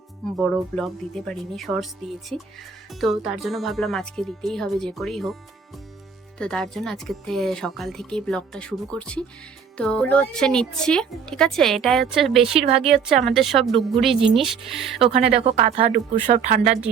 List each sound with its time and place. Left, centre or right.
0.3 s speech: centre
6.4 s speech: centre
15.4 s speech: right